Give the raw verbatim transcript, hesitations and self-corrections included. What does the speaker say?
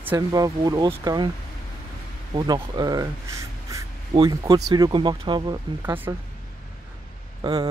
Dezember, wo losgang, wo noch, äh, wo ich ein Kurzvideo gemacht habe in Kassel. Äh,